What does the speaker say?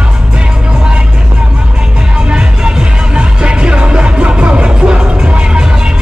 They don't do it like this no more. Can't get on that. Can't get on that.